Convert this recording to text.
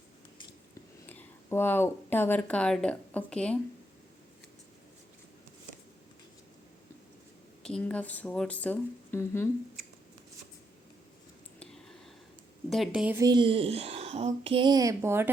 Wow, Tower card. Okay, King of Swords. The Devil. Okay, bottom.